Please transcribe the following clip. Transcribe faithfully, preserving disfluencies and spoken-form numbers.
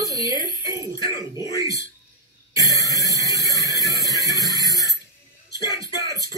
Was weird. Oh, hello, boys. SpongeBob.